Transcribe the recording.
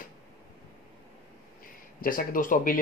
जैसा कि दोस्तों अभी।